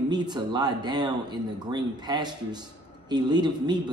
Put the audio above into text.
Me to lie down in the green pastures. He leadeth me.